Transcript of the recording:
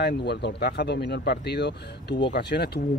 Tortaja dominó el partido, tuvo ocasiones, tuvo un